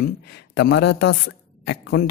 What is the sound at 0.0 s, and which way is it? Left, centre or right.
Speech, left.